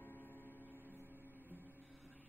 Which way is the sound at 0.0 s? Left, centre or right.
Left.